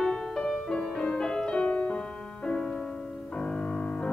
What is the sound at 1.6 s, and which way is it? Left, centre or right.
Music, left.